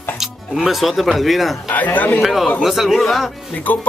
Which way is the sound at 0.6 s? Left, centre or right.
Centre.